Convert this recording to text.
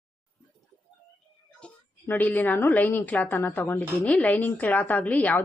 ನೋಡಿ, ಇಲ್ಲಿ ನಾನು ಲೈನಿಂಗ್ ಕ್ಲಾತನ್ನು ತಗೊಂಡಿದ್ದೀನಿ. ಲೈನಿಂಗ್ ಕ್ಲಾತ್ ಆಗಲಿ.